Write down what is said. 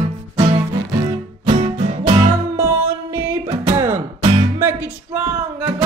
One more nip and make it strong. I